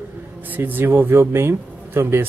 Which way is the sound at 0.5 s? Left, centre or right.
Right.